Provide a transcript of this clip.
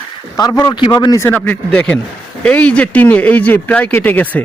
তারপরও কিভাবে নিছেন আপনি একটু দেখেন। এই যে টিনে, এই যে প্রায় কেটে গেছে।